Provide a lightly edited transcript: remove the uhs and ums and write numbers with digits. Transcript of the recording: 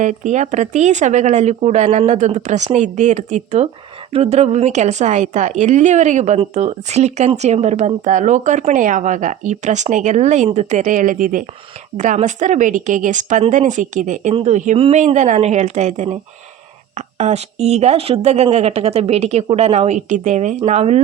ಪಂಚಾಯಿತಿಯ ಪ್ರತಿ ಸಭೆಗಳಲ್ಲಿ ಕೂಡ ನನ್ನದೊಂದು ಪ್ರಶ್ನೆ ಇದ್ದೇ ಇರ್ತಿತ್ತು. ರುದ್ರಭೂಮಿ ಕೆಲಸ ಆಯಿತಾ, ಎಲ್ಲಿಯವರೆಗೆ ಬಂತು, ಸಿಲಿಕಾನ್ ಚೇಂಬರ್ ಬಂತಾ, ಲೋಕಾರ್ಪಣೆ ಯಾವಾಗ? ಈ ಪ್ರಶ್ನೆಗೆಲ್ಲ ಇಂದು ತೆರೆ ಎಳೆದಿದೆ. ಗ್ರಾಮಸ್ಥರ ಬೇಡಿಕೆಗೆ ಸ್ಪಂದನೆ ಸಿಕ್ಕಿದೆ ಎಂದು ಹೆಮ್ಮೆಯಿಂದ ನಾನು ಹೇಳ್ತಾ ಇದ್ದೇನೆ. ಈಗ ಶುದ್ಧಗಂಗಾ ಘಟಕದ ಬೇಡಿಕೆ ಕೂಡ ನಾವು ಇಟ್ಟಿದ್ದೇವೆ. ನಾವೆಲ್ಲ.